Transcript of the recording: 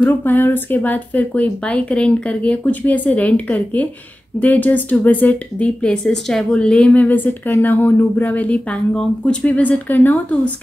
Group आए और उसके बाद फिर कोई बाइक रेंट करके या कुछ भी ऐसे रेंट करके they just visit the places, चाहे वो लेह में विजिट करना हो, नुब्रा वैली, पैंगोंग, कुछ भी विजिट करना हो तो उसके।